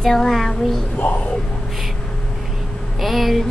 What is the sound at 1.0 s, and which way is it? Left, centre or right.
Speech, left.